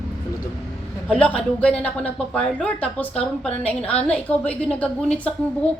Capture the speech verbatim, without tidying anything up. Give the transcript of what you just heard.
Ano to? Hala, kadugay na nako nagpa-parlor tapos karon pa na naingon ana, ikaw ba gyud nagagunit sa akong buhok?